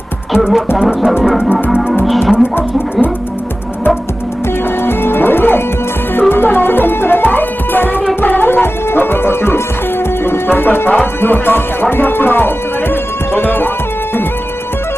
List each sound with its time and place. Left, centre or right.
0.3 s music: centre
4.8 s music: left
11.1 s speech: left